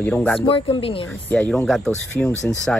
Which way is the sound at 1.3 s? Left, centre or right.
Centre.